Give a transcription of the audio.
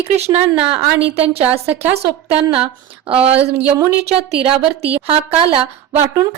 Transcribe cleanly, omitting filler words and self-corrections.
श्रीकृष्णांना आणि त्यांच्या सख्या सोबत्यांना यमुनेच्या तीरावरती हा काला वाटून.